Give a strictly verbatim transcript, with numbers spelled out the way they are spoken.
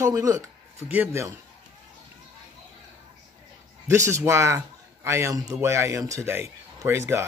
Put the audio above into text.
Told me, look, forgive them. This is why I am the way I am today. Praise God.